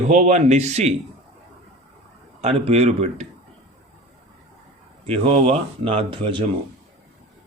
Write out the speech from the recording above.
యెహోవా నిస్సి అని పేరు పెట్టి, యెహోవా నా ధ్వజము.